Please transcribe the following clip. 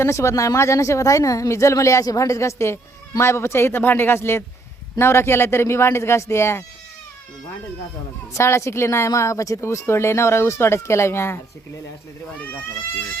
नशिबात नाही, माझ्या नशिबात आहे ना. मी जन्मले असे भांडेच घासते. मायबापाच्या इथं भांडे घासलेत, नवरा केलाय तरी मी भांडेच घासते. भांडेच घासावं लागतं. शाळा शिकले नाही, माबापाची तर ऊस तोडले, नवरा ऊस तोडाच केला मी. शिकलेले असले तरी भांडेच घासावं लागते.